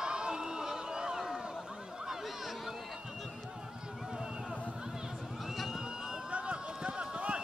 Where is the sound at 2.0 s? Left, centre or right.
Centre.